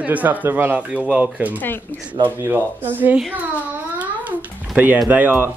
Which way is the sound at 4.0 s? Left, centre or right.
Centre.